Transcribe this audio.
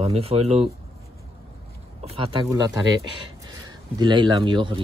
আমি পয়লাউ পাতাগুলা তারে দিলাইলাম ইয়ো করি।